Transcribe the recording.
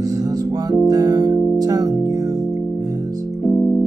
This is what they're telling you is.